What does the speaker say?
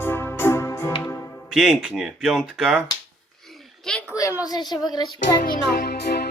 Pięknie, piątka. Dziękuję, możecie wygrać pianino.